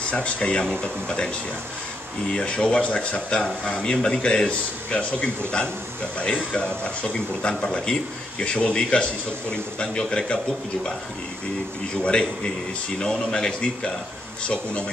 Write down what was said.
Saps que hi ha molta competència i això ho has d'acceptar. A mi em va dir que sóc important, que per ell, que sóc important per l'equip, i això vol dir que si sóc prou important jo crec que puc jugar i jugaré. I si no, no m'hagués dit que sóc un home.